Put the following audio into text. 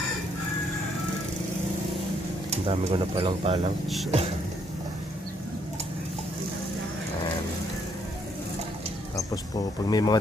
Ang dami ko na palang phalanx. Ayan. Tapos po, pag may mga